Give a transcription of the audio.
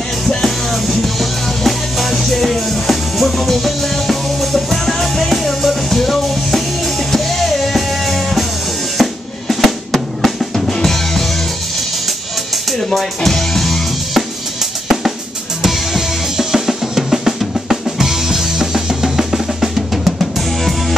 Times, you know I've had my share. When my woman left home with a brown-eyed man, but I still don't seem to care. Hit it, Mike.